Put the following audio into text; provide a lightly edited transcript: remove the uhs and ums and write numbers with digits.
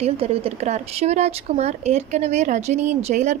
தெரிவித்திருக்கிறார். சிவராஜ்குமார் ஏற்கனவே ரஜினியின் ஜெயிலர்.